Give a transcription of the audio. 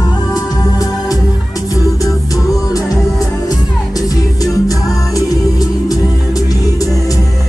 To the fullest, as if you're dying every day.